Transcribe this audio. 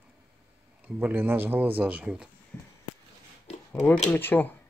Блин, аж глаза жгет. Выключил.